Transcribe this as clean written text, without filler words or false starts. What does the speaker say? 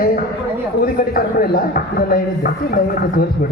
ಊದಿ ಕಡ್ಡಿ ಕರ್ಪೂರ ಇಲ್ಲ, ಇದು ನೈವೇದ್ಯ ಐತಿ, ನೈವೇದ್ಯ ತೋರಿಸ್ಬಿಡ್ರಿ.